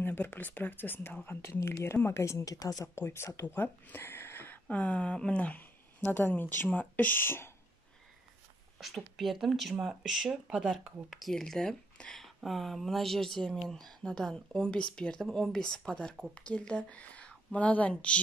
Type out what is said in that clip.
1+1 акциясында алған дүниелерім магазинге таза қойып сатуға. Міне, мынадан мен 23 штук бердім, 23-і подарка болып келді. Мына жерде мен мынадан 15 бердім, 15 подарка болып келді. Мынадан.